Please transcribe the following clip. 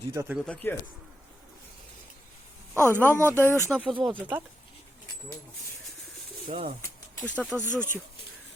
I dlatego tak jest. O, dwa młode już na podłodze, tak? Tak. Już tata zrzucił.